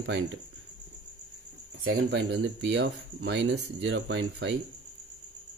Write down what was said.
Second point வந்து P of minus 0.5.